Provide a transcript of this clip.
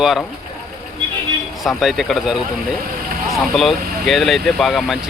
వారం సంత అయితే ఇక్కడ జరుగుతుంది. సంతలో గేదెలు అయితే బాగా మంచి.